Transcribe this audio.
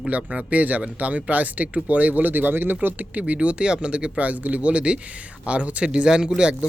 আপনারা পেয়ে যাবেন। তো আমি প্রাইসটা একটু পরেই বলে দিব। আমি কিন্তু প্রত্যেকটি ভিডিওতেই আপনাদেরকে প্রাইসগুলি বলে দিই। আর হচ্ছে ডিজাইনগুলো একদম।